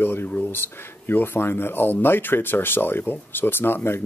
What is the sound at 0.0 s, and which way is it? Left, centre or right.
Speech, left.